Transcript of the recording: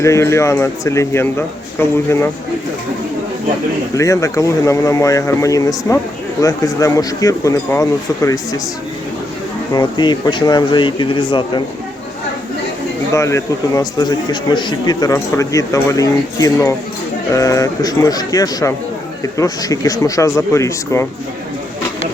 Юліана — це легенда Калугіна. Легенда Калугіна, вона має гармонійний смак, легко з'їдаємо шкірку, непогану цукристість. От, і починаємо вже її підрізати. Далі тут у нас лежить кишмиш Пітер, Афродіта, Валентіно, кишмиш Кеша і трошечки кишмиша Запорізького.